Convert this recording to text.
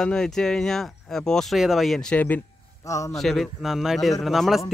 എന്ന് വെച്ച് കഴിഞ്ഞാൽ പോസ്റ്റർ ചെയ്ത പയ്യൻ ഷെബിൻ നന്നായിട്ട് ചെയ്തിട്ടുണ്ട്. നമ്മളെ.